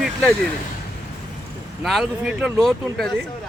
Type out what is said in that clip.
ఫీట్ల ఇది 4 ఫీట్ల లోతు ఉంటుంది.